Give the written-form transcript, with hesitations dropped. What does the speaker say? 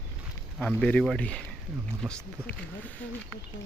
आंबेरीवाडी मस्त.